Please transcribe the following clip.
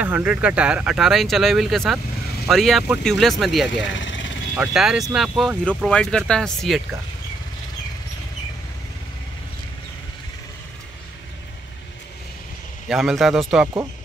100 का tyre 18 inch alloy wheel के साथ, और ये आपको ट्यूबलेस में दिया गया है। और टायर इसमें आपको हीरो प्रोवाइड करता है सीएट का। यहाँ मिलता है दोस्तों आपको।